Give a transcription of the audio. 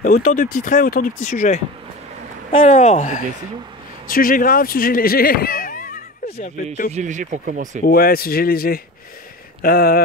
Autant de petits traits, autant de petits sujets. Alors, Eh bien, essayons. Sujet grave, sujet léger. J'ai un peu de tout. Sujet léger pour commencer. Ouais, sujet léger.